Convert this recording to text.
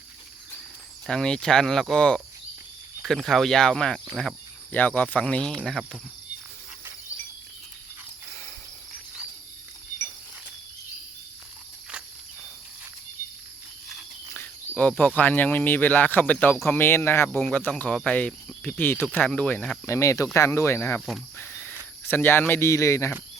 ทางนี้ชันแล้วก็ ขึ้นเขายาวมากนะครับ ยาวกว่าฝั่งนี้นะครับผม โอ้พอควานยังไม่มีเวลาเข้าไปตอบคอมเมนต์นะครับ ผมก็ต้องขอไปพี่ๆทุกท่านด้วยนะครับแม่ๆทุกท่านด้วยนะครับ ผม สัญญาณไม่ดีเลยนะครับ